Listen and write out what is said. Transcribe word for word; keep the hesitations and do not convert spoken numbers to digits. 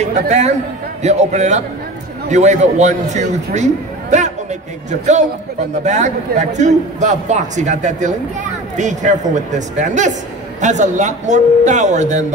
The fan, you open it up, you wave it one, two, three. That will make the handkerchief go from the bag back to the box. You got that, Dylan? Yeah. Be careful with this fan. This has a lot more power than the